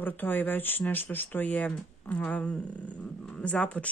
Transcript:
To je već nešto što je započeto.